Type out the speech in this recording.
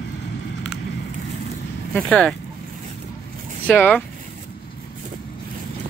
Okay. So.